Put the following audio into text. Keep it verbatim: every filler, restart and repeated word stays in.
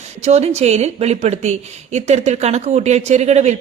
ചോദ്യം ചെയ്യലിൽ വെളിപ്പെടുത്തി. ഇത്തരത്തിൽ കണക്കുകൂട്ടിയാൽ ചെറുകിട.